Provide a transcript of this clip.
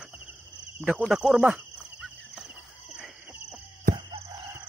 Dako-dako ba?